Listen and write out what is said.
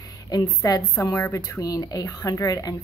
Instead, somewhere between 100 and